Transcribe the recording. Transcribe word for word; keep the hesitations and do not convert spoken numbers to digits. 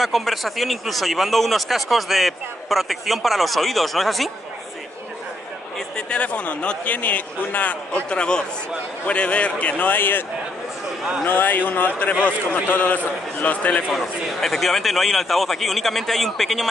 Una conversación incluso llevando unos cascos de protección para los oídos, ¿no es así? Sí. Este teléfono no tiene una altavoz. Puede ver que no hay, no hay un altavoz como todos los, los teléfonos. Efectivamente, no hay un altavoz aquí, únicamente hay un pequeño